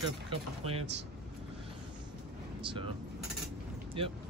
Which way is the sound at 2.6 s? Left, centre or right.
Centre.